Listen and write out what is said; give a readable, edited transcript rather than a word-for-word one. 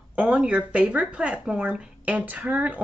on your favorite platform and turn